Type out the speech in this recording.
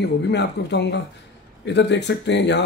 वो भी मैं आपको बताऊंगा। इधर देख सकते हैं, यहाँ।